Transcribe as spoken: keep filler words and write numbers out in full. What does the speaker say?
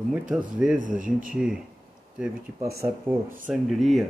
Muitas vezes a gente teve que passar por sangria.